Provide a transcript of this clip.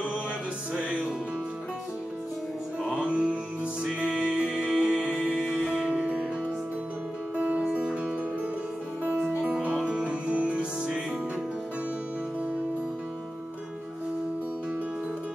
Ever sailed on the sea? On the sea.